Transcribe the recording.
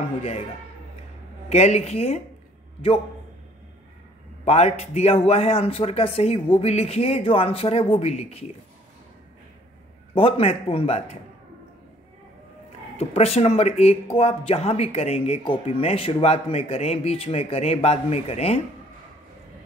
हो जाएगा। क्या लिखिए, जो पार्ट दिया हुआ है आंसर का सही वो भी लिखिए, जो आंसर है वो भी लिखिए। बहुत महत्वपूर्ण बात है। तो प्रश्न नंबर 1 को आप जहां भी करेंगे कॉपी में, शुरुआत में करें, बीच में करें, बाद में करें।